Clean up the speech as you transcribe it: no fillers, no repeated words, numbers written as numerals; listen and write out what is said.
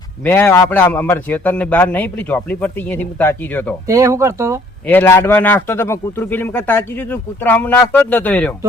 મેં આપણે અમારા ખેતરની બહાર નહીં, પેલી ઝોપડી પરથી અહીંયાથી હું તાચી રહ્યો હતો. તે શું કરતો હતો? એ લાડવા નાખતો હતો, પણ કૂતરું પેલી મકા તાચી રહ્યું હતું, કૂતરા હમ નાખતો જ નતો એ રહ્યો.